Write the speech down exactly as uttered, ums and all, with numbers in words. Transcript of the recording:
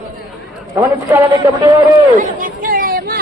గమనించుకోవాలని committee వారు.